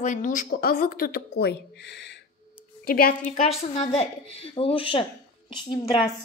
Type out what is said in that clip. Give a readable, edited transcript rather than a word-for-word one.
Войнушку. А вы кто такой? Ребят, мне кажется, надо лучше с ним драться.